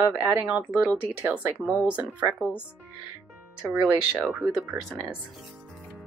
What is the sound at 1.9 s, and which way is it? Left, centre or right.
Speech, centre.